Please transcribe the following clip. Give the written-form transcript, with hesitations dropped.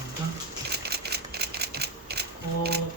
어,